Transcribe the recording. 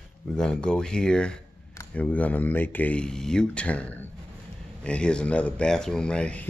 We're gonna go here and we're gonna make a U-turn. And here's another bathroom right